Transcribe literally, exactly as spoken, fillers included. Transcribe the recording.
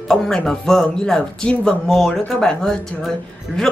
Ông này mà vờn như là chim vần mồi đó các bạn ơi. Trời ơi, rất.